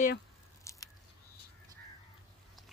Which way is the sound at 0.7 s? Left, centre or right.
Centre.